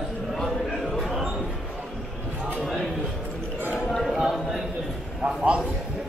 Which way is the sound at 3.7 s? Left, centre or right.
Centre.